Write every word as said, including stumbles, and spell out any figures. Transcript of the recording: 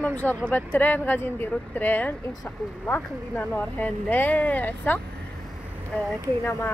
ما مجربه ال train، غادي نديرو ال train ان شاء الله. خلينا نورهان ناعسه، آه كاينه. ما.